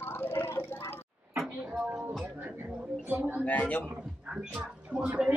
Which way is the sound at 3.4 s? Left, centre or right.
Left.